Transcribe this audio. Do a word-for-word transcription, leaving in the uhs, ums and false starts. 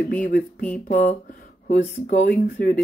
Be with people who's going through